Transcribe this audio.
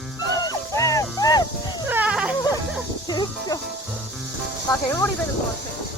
개웃겨. 나 대머리 되는 것 같아.